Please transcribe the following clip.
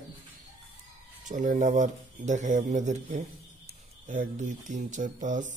চলেন আবার দেখাই আপনাদেরকে। 1 2 3 4 5।